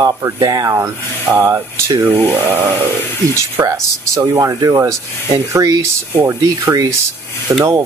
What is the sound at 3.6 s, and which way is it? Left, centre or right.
Speech, right.